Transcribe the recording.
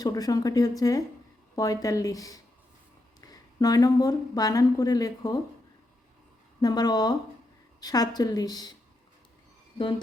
ছোট সংখ্যাটি হচ্ছে 45। 9 নম্বর, বানান করে লেখো। নাম্বার অ 47, দন্ত।